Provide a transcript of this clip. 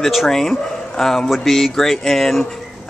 The train would be great in